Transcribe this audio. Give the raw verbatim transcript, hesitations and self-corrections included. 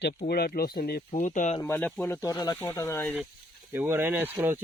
Step కూడా అట్లా వస్తుంది. పూత మల్లెపూల తోట లెక్క ఉంటుంది అన్న ఇది. ఎవరైనా వేసుకోవచ్చు.